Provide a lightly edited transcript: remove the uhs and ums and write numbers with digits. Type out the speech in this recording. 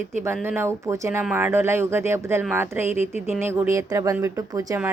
ರೀತಿ ಬಂದು ನಾವು ಪೂಜೆನ ಮಾಡೋಲ್ಲ. ಯುಗಾದಿ ಹಬ್ಬದಲ್ಲಿ ಮಾತ್ರ ಈ ರೀತಿ ದಿನ್ನೆ ಗುಡಿ ಹತ್ರ ಬಂದ್ಬಿಟ್ಟು ಪೂಜೆ.